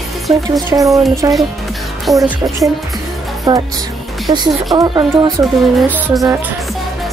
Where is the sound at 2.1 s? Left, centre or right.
Centre.